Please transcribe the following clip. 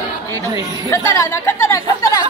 खतरनाक खतरनाक खतरनाक।